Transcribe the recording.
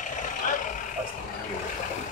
Остановил.